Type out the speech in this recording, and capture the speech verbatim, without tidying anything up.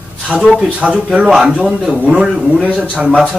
사주, 사주 별로 안 좋은데 운을, 운에서 잘 맞춰.